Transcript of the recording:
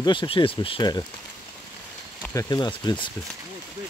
Дождь вообще не смущает. Как и нас, в принципе.